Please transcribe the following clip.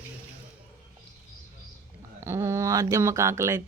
ఆద్యమ్మకు ఆకలి.